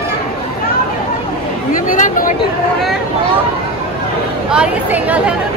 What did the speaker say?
ये मेरा नोटी वो है और ये सिंगल है।